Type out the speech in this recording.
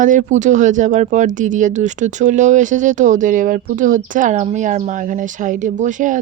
আমাদের পুজো হয়ে যাবার পর দিদি আর দুষ্টু চলেও এসেছে, তো ওদের এবার পুজো হচ্ছে। আর আমি আর মা এখানে সাইডে বসে।